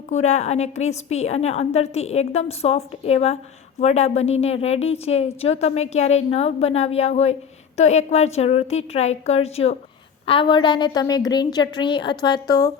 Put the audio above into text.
કુરકુરા અને ક્રિસ્પી અને અંદરથી એકદમ સોફ્ટ એવા વડા બનીને રેડી છે. જો તમે ક્યારેય ન બનાવ્યા હોય તો એકવાર જરૂરથી ટ્રાય કરજો. આ વડાને તમે ગ્રીન ચટણી અથવા તો